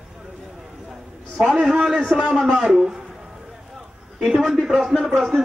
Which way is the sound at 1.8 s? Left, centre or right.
Right.